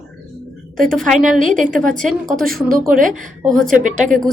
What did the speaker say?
তো এই তো ফাইনালি দেখতে পাচ্ছেন কত সুন্দর করে ও হচ্ছে বেডটাকে।